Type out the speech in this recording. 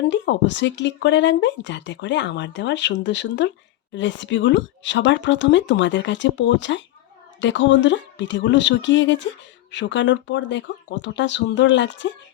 অবশ্যই ক্লিক করে রাখবে, যাতে করে আমার দেওয়ার সুন্দর সুন্দর রেসিপিগুলো সবার প্রথমে তোমাদের কাছে পৌঁছায়। দেখো বন্ধুরা, পিঠেগুলো শুকিয়ে গেছে। শুকানোর পর দেখো কতটা সুন্দর লাগছে।